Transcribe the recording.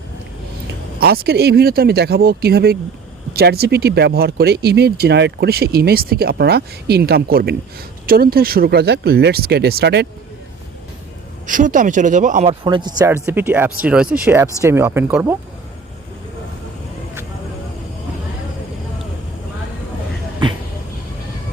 আজকের এই ভিডিওতে আমি দেখাবো কিভাবে চ্যাটজিপিটি ব্যবহার করে ইমেজ জেনারেট করে সেই ইমেজ থেকে আপনারা ইনকাম করবেন। চলুন তাহলে শুরু করা যাক, let's get started. শুরুতে আমি চলে যাব আমার ফোনে যে চ্যাটজিপিটি অ্যাপসটি রয়েছে সেই অ্যাপসটি আমি ওপেন করব।